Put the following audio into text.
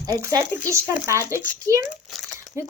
Це такі шкарпеточки.